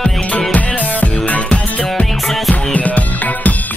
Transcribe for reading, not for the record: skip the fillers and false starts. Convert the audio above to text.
Make it better, do it faster, makes us stronger.